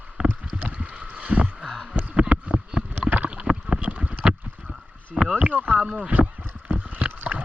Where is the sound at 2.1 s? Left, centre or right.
Right.